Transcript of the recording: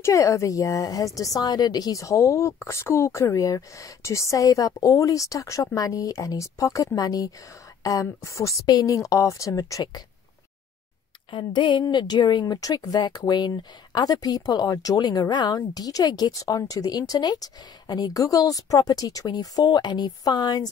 DJ over here has decided his whole school career to save up all his tuckshop money and his pocket money for spending after matric. And then during matric vac, when other people are jolling around, DJ gets onto the internet and he Googles Property 24 and he finds